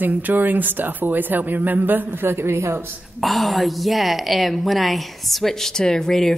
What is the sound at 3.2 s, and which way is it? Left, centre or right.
A woman's voice, centre.